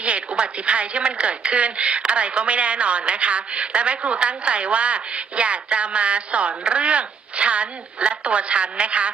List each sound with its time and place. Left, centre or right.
0.0 s a woman's voice: right